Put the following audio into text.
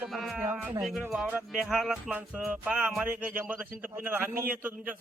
आमच्या इकडे वावरात बेहालात माणसं. पहा, आम्हाला काही जमत असेल तर पुण्यात आम्ही येतो तुमच्या.